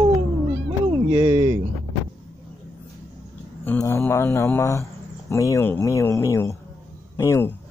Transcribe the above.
Miu ye. Nama-nama Miu Miu Miu Miu.